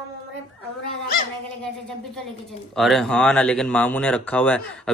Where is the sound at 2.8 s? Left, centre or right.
Centre.